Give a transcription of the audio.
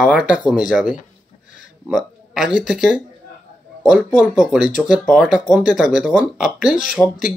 পাওয়ারটা কমে যাবে, আগে থেকে অল্প অল্প করে চোখের পাওয়ারটা কমতে থাকবে, তখন আপনি সব দিক।